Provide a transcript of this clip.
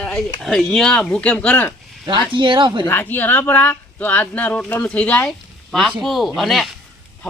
અહીંયા હું કેમ કરે? રાચી એરા ફરે. રાચી હરા પરા તો આજના રોટલાનું થઈ જાય પાકું અને.